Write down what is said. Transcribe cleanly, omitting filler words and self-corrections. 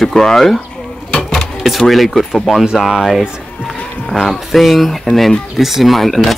To grow. It's really good for bonsais thing. And then this is my another.